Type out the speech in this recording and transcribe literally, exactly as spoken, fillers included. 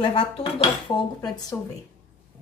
Levar tudo ao fogo para dissolver.